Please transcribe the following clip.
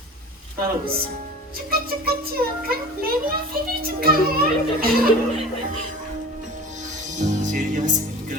따라오겠어. 축하 축하 축하 레미야 생일 축하해. 이제야 생각.